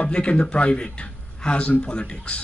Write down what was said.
Public and the private has on politics.